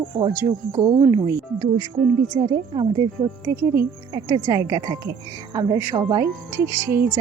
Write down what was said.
অযোগ্যও নই। দোষগুণ বিচারে আমাদের প্রত্যেকেরই একটা জায়গা থাকে, আমরা সবাই ঠিক সেই।